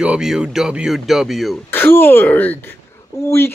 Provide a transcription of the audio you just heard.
WWW. Clark! We